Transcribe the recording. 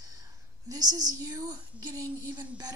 This is you getting even better.